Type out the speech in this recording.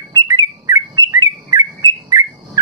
(no speech)